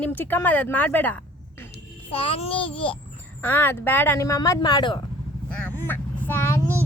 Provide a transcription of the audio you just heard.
ನಿಮ್ಮ ಚಿಕ್ಕಮ್ಮದು ಅದು ಮಾಡಬೇಡ. ಹಾಂ, ಅದು ಬೇಡ, ನಿಮ್ಮ ಅಮ್ಮದು ಮಾಡು. ಅಮ್ಮ.